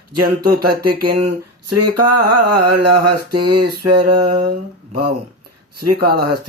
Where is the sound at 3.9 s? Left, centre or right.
Centre.